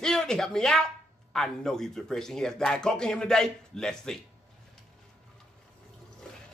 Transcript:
Here to help me out. I know he's refreshing. He has Diet Coke in him today. Let's see.